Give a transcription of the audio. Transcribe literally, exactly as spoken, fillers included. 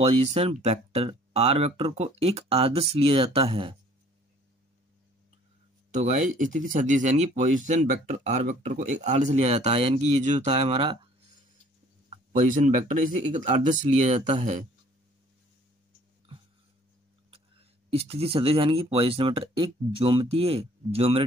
Position vector are vector को एक आदर्श लिया जाता है। तो गाइस स्थिति सदिश यानी कि position vector are vector को एक आदर्श लिया जाता है, यानी कि ये जो होता है हमारा पोजीशन वेक्टर, इसे एक आदर्श लिया जाता है। स्थिति सदिश यानी कि पोजीशन वेक्टर एक ज्यामितीय ज्योमेट्रिक।